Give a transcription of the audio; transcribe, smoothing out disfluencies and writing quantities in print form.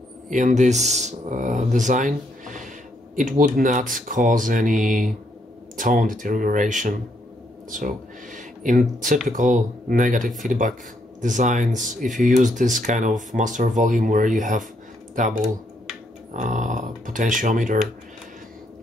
In this design, it would not cause any tone deterioration. So in typical negative feedback designs, if you use this kind of master volume where you have double potentiometer,